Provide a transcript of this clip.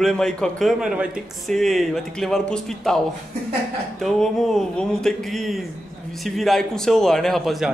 Problema aí com a câmera, vai ter que levar pro hospital. Então vamos ter que se virar aí com o celular, né, rapaziada?